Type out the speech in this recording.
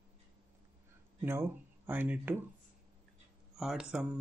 Now I need to add some